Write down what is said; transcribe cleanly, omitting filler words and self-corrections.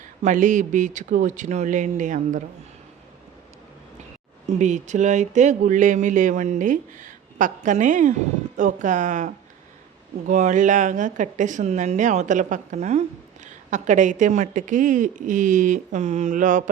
మళ్ళీ ఈ బీచ్కు వచ్చిన వాళ్ళే అండి అందరూ. బీచ్లో అయితే గుళ్ళు ఏమీ లేవండి. పక్కనే ఒక గోడలాగా కట్టేసి ఉందండి అవతల పక్కన. అక్కడైతే మట్టుకి ఈ లోపల.